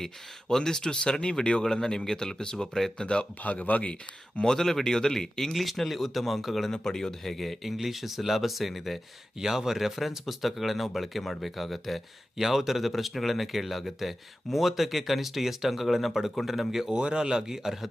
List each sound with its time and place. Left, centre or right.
0.0 s speech: centre
3.4 s speech: left
4.4 s speech: centre
6.7 s speech: centre
9.4 s speech: centre
16.9 s speech: right